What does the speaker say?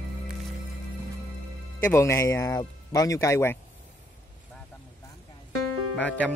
Cái vườn này bao nhiêu cây Hoàng? 318 cây.